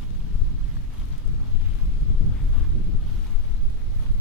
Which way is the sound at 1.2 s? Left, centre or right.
Left.